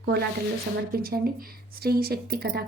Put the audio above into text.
కోలాటంలో సమర్పించండి. స్త్రీ శక్తి కటాక్ష.